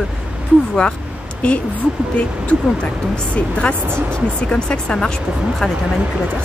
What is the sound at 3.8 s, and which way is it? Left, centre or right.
Speech, right.